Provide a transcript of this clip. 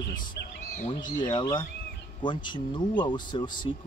Onde ela continua o seu ciclo.